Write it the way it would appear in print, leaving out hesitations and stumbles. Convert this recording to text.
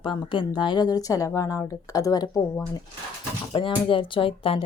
അപ്പോൾ നമുക്ക് എന്തായാലും അതൊരു ചിലവാണ് അവിടെ അതുവരെ പോവാൻ. അപ്പോൾ ഞാൻ വിചാരിച്ചു ആ ഇത്താന്റെ.